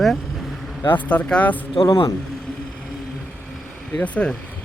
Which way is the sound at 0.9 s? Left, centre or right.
Centre.